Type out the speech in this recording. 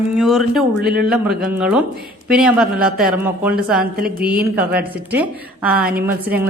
500-ന്റെ ഉള്ളിലുള്ള മൃഗങ്ങളും പിന്നെ ഞാൻ പറഞ്ഞല്ലോ ആ തെർമോക്കോളിന്റെ സാധനത്തിൽ ഗ്രീൻ കളർ അടിച്ചിട്ട് ആ ആനിമൽസിനെ ഞങ്ങൾ